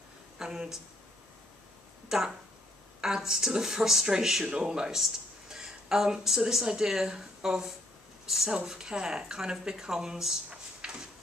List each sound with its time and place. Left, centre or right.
0.4 s a woman's voice: centre
2.0 s speech: centre
10.5 s drawer open or close: centre